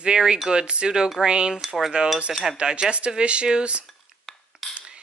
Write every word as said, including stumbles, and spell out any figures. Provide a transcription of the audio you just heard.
Very good pseudograin for those that have digestive issues.